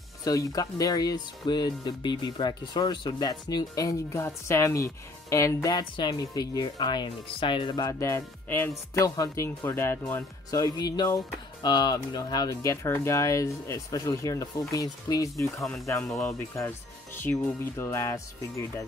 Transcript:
So you got Darius with the baby Brachiosaurus, so that's new, and you got Sammy, and that Sammy figure, I am excited about that, and still hunting for that one. So if you know, how to get her, guys, especially here in the Philippines, please do comment down below, because she will be the last figure that